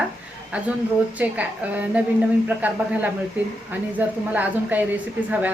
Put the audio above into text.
अजून रोजचे काय नवीन नवीन प्रकार बघायला मिळतील. आणि जर तुम्हाला अजून काही रेसिपीज हव्या.